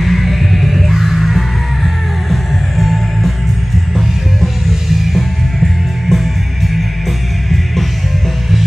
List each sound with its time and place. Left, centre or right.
0.0 s music: centre